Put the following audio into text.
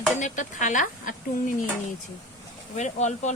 জন্য একটা থালা আর টুংনি নিয়ে নিয়েছি। এবারে অল্প।